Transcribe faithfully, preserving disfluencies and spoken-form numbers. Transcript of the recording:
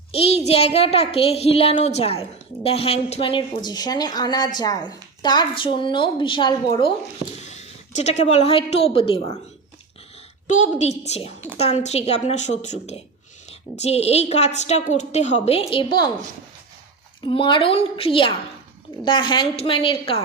এই জায়গাটাকে হিলানো যায়, দ্য হ্যাংডম্যানের পজিশানে আনা যায়, তার জন্য বিশাল বড় যেটাকে বলা হয় টোপ দেওয়া, টোপ দিচ্ছে তান্ত্রিক আপনার শত্রুকে যে এই কাজটা করতে হবে। এবং মারণ ক্রিয়া, দ্য হ্যাংডম্যানের কাজ।